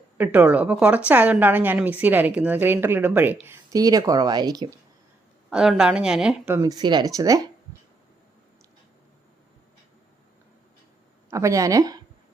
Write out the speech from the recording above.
ഇട്ടുള്ളൂ. അപ്പോൾ കുറച്ചായതുകൊണ്ടാണ് ഞാൻ മിക്സിയിൽ അരയ്ക്കുന്നത്. ഗ്രൈൻഡറിൽ ഇടുമ്പോഴേ തീരെ കുറവായിരിക്കും. അതുകൊണ്ടാണ് ഞാൻ ഇപ്പോൾ മിക്സിയിൽ അരച്ചത്. അപ്പോൾ ഞാൻ